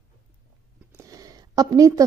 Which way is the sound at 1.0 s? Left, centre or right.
Right.